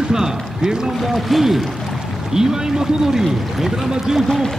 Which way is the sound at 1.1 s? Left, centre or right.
Centre.